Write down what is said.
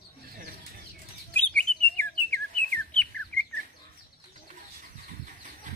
(no speech)